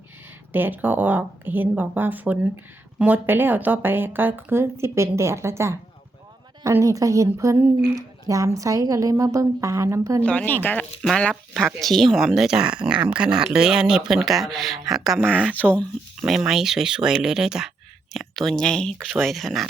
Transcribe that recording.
แดดก็ออก เห็นบอกว่าฝนหมดไปแล้ว ต่อไปก็คือสิเป็นแดดแล้วจ้ะ อันนี้ก็เห็นเพิ่นยามไซก็เลยมาเบิ่งปลานำเพิ่น ตอนนี้ก็มารับผักชีหอมเด้อจ้ะ งามขนาดเลย อันนี้เพิ่นก็หากะมาส่งใหม่ๆ สวยๆ เลยเด้อจ้ะ เนี่ย ต้นใหญ่สวยขนาด